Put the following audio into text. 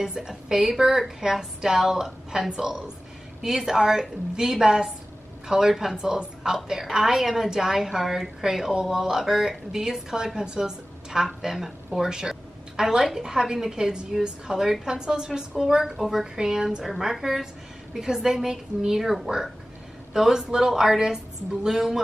Is Faber-Castell pencils. These are the best colored pencils out there. I am a die-hard Crayola lover. These colored pencils top them for sure. I like having the kids use colored pencils for schoolwork over crayons or markers because they make neater work. Those little artists bloom.